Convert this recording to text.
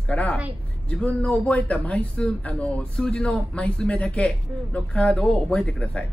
から、自分の覚えた枚数、数字の枚数目だけのカードを覚えてください。